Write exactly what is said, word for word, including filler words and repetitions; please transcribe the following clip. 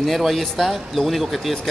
Dinero ahí está, lo único que tienes que